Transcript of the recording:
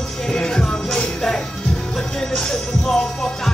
Your hairline way back. But then this is a motherfucker.